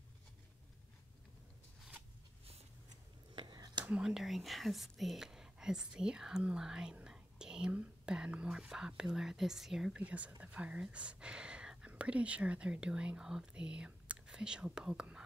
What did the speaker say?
I'm wondering, has the online game been more popular this year because of the virus? I'm pretty sure they're doing all of the official Pokemon.